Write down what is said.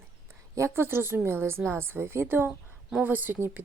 Як ви зрозуміли з назви відео, мова сьогодні піде.